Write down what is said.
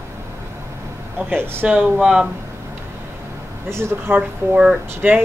Okay, so this is the card for today.